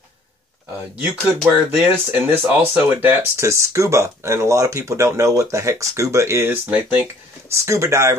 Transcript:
You could wear this, and this also adapts to scuba. And a lot of people don't know what the heck scuba is, and they think scuba diver.